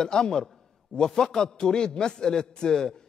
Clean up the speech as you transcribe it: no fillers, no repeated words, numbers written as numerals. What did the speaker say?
الأمر وفقط تريد مسألة.